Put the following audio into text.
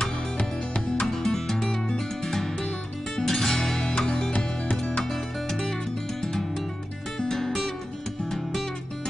(no speech)